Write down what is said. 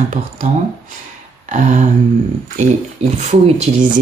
Important. Et il faut utiliser.